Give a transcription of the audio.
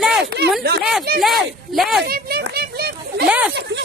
Left, left, left, left, left.